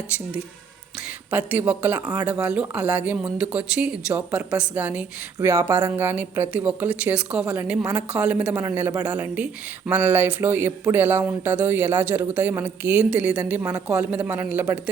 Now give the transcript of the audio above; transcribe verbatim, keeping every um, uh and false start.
నచ్చింది. ప్రతి ఒక్కరు ఆడవాళ్ళు అలాగే ముందుకొచ్చి జాబ్ పర్పస్ కానీ, వ్యాపారం కానీ ప్రతి ఒక్కరు చేసుకోవాలండి. మన కాళ్ళ మీద మనం నిలబడాలండి. మన లైఫ్లో ఎప్పుడు ఎలా ఉంటుందో, ఎలా జరుగుతాయో మనకేం తెలియదండి. మన కాళ్ళ మీద మనం నిలబడితే.